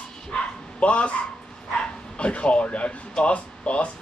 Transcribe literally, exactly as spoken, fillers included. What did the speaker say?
Boss! I call our guy. Boss, boss.